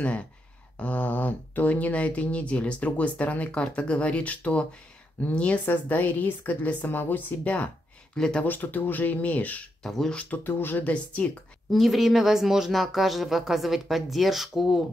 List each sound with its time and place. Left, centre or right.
0.7 s speech: left
5.7 s a woman's voice: left
9.8 s a woman's voice: centre
10.4 s a woman's voice: left
10.8 s speech: left
11.7 s a woman's voice: centre